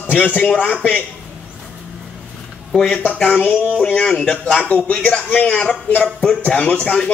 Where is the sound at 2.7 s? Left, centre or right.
Left.